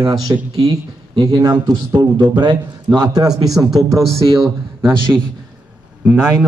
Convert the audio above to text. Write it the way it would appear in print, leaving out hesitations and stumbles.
Nás všetkých, nech je nám tu spolu dobre. No a teraz by som poprosil našich.